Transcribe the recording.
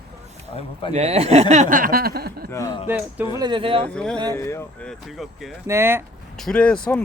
아니 뭐 빨리. 네. 자, 네, 좋은 플레이 되세요. 네, 좋은 플레이예요. 예, 즐겁게. 네. 줄에 선.